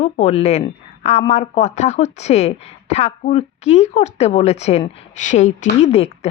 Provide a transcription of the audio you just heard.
বললেন, আমার কথা হচ্ছে ঠাকুর কি করতে বলেছেন সেইটি দেখতে।